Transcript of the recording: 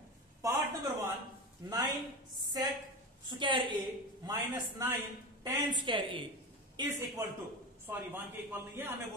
Part number 1, 9 sec square A minus 9 tan square A is equal to, sorry 1 के equal नहीं है, हमें।